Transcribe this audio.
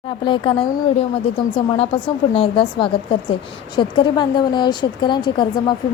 आपल्या एका नवीन व्हिडिओमध्ये तुमचं मनापासून पुन्हा एकदा स्वागत करते. शेतकरी बांधवांनो, शेतकऱ्यांची कर्जमाफी.